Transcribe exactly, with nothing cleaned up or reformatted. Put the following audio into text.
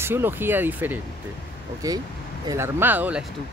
Fisiología diferente, ¿ok? El armado, la estructura.